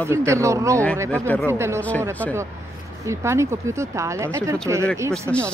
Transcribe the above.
Film dell'orrore, proprio un film dell'orrore, proprio il panico più totale. Adesso vi faccio vedere questa signor.